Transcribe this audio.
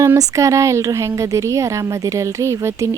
ನಮಸ್ಕಾರ ಎಲ್ಲರೂ ಹೆಂಗದಿರಿ? ಆರಾಮದಿರಲ್ರಿ? ಇವತ್ತಿನ